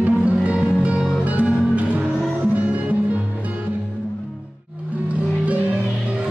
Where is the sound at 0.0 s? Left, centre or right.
Right.